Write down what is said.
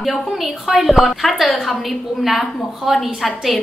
เดี๋ยวพรุ่งนี้ค่อยลด ถ้าเจอคำนี้ปุ๊บนะ หัวข้อนี้ชัดเจน